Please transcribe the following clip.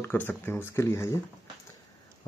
कर सकते हैं, उसके लिए है ये।